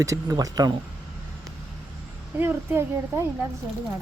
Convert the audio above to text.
വട്ടാണോ? ഇത് വൃത്തിയാക്കി എടുത്താൽ ഇതിനകത്ത് ചെടി നടാം.